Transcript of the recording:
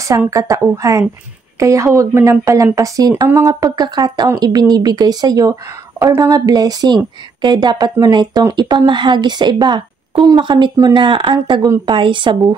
Sangkatauhan. Kaya huwag mo nang palampasin ang mga pagkakataong ibinibigay sa iyo or mga blessing. Kaya dapat mo na itong ipamahagi sa iba kung makamit mo na ang tagumpay sa buhay.